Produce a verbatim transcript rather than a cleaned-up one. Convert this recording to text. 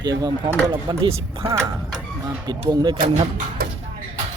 เตรียมความพร้อมสำหรับวันที่ สิบห้า มาปิดวงด้วยกันครับ